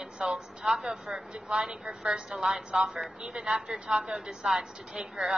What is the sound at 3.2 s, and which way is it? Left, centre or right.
A woman's voice, right.